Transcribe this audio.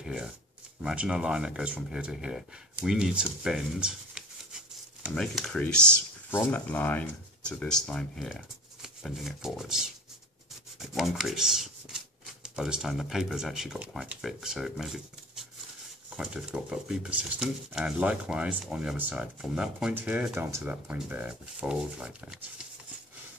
Here. Imagine a line that goes from here to here. We need to bend and make a crease from that line to this line here, bending it forwards. Make one crease. By this time the paper's actually got quite thick, so it may be quite difficult, but be persistent. And likewise on the other side, from that point here down to that point there, we fold like that.